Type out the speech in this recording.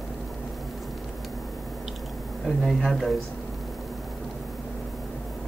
I didn't know you had those.